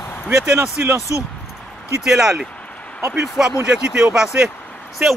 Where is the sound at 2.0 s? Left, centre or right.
Centre.